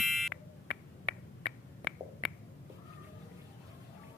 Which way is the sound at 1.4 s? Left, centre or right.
Centre.